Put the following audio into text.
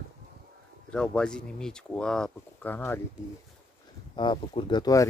Erau bazine mici cu apă, cu canale de apă curgătoare.